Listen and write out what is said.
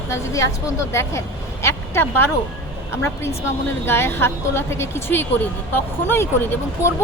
আপনারা যদি আজ পর্যন্ত দেখেন, একটা বারও আমরা প্রিন্স মামুনের গায়ে হাত তোলা থেকে কিছুই করিনি, কখনোই করিনি এবং করব।